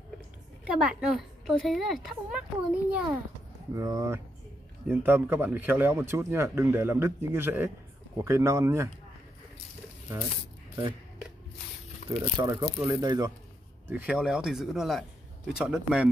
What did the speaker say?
Các bạn ơi, tôi thấy rất là thắc mắc luôn đi nha. Rồi, yên tâm, các bạn phải khéo léo một chút nhá, đừng để làm đứt những cái rễ của cây non nhá. Đấy, đây. Tôi đã cho được gốc nó lên đây rồi. Tôi khéo léo thì giữ nó lại. Tôi chọn đất mềm.